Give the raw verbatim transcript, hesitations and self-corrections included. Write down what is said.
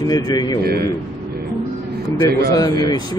시내 주행이 오, 예, 육. 예. 근데 뭐 사장님이 십.